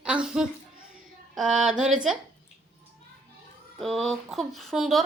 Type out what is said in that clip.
ধরেছে। তো খুব সুন্দর।